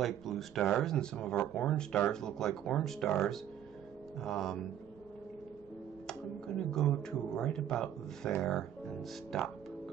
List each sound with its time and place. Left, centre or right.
0.0 s speech: centre
6.0 s a sound: centre
7.0 s speech: centre